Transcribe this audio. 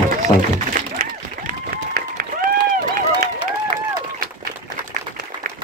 Asante.